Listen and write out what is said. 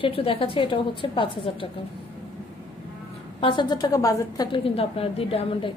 একটু দেখাচ্ছি, এটাও হচ্ছে 5000 টাকা। 5000 টাকা বাজেট থাকলে কিন্তু আপনারা দি ডায়মন্ড।